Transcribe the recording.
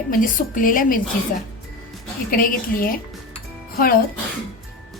म्हणजे सुकलेल्या मिरचीचा. इकडे घेतली आहे हळद.